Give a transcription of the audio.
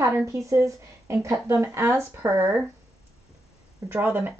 Pattern pieces and cut them as per, draw them.